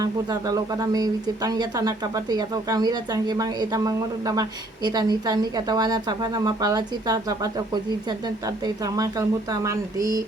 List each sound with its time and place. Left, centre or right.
0.0 s speech: centre